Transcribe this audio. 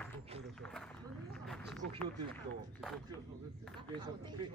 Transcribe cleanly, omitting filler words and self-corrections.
時刻表でしょう。時刻表というと、時刻表そうです。電車。